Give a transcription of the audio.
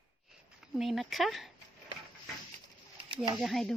นี่นะคะ อยากจะให้ดู